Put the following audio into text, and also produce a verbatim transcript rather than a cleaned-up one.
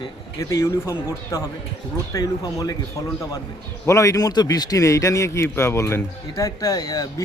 এতে ইউনিফর্ম গ্রোথটা হবে, গ্রোথটা ইউনিফর্ম হলে কি ফলনটা বাড়বে। বললাম, এই মুহূর্তে বৃষ্টি নেই, এটা নিয়ে কি আহ, বললেন? এটা একটা আহ,।